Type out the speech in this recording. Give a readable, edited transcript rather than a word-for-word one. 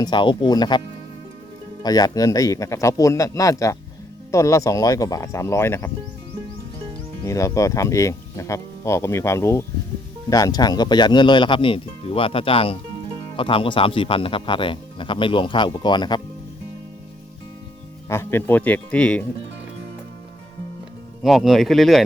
เสาปูนนะครับ ประหยัดเงินได้อีกนะครับ เสาปูนน่าจะ ต้นละ 200 กว่าบาท 300 นะครับ นี่เราก็ทำเองนะครับพ่อก็มีความรู้ ด้านช่างก็ประหยัดเงินเลยละครับ นี่ถือว่าถ้าจ้างเขาทำก็ 3-4 พันนะครับค่าแรงนะครับ ไม่รวมค่าอุปกรณ์นะครับ อ่ะเป็นโปรเจกต์ที่ งอกเงยขึ้นเรื่อยๆ